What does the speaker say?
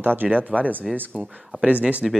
Contato direto várias vezes com a presidência do